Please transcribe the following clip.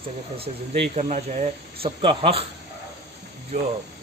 तरीके से ज़िंदगी करना चाहिए। सबका हक जो।